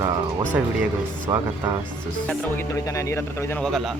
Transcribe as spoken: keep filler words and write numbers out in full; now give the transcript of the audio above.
ಹೊಸ ವಿಡಿಯೋಗೆ ಸ್ವಾಗತ. ಹತ್ರ ಹೋಗಿ ತೊಳಿತಾನೆ, ನೀರ್ ಹತ್ರ ತೊಳಿತಾನೆ, ಹೋಗಲ್ಲ.